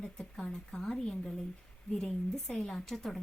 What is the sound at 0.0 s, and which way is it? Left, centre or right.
A woman's voice, centre.